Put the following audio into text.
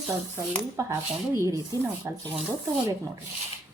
ಸ್ವಲ್ಪ ಸ್ವಲ್ಪ ಹಾಕ್ಕೊಂಡು ಈ ರೀತಿ ನಾವು ಕಲಸ್ಕೊಂಡು ತೊಗೋಬೇಕು ನೋಡಿರಿ.